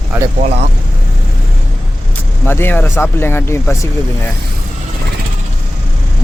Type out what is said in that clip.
அப்படியே போகலாம். மதியம் வேறு சாப்பிட்லங்காட்டியும் பசிக்குதுங்க.